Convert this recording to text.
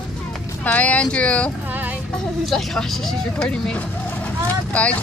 Hi, Andrew. Hi. He's like, gosh, she's recording me. Bye.